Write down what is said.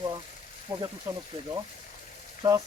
Z powiatu chrzanowskiego. Czas.